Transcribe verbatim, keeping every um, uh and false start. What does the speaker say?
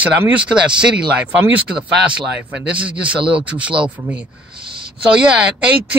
I'm used to that city life. I'm used to the fast life, and this is just a little too slow for me. So yeah, at eighteen.